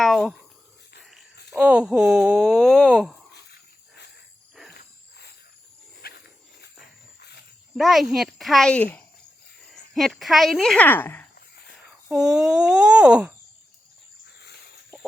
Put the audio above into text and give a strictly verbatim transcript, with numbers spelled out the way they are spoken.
โอ้โห ได้เห็ดไข่ เห็ดไข่เนี่ย โอ้